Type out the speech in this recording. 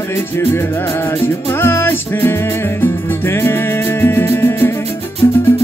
De verdade, mas tem.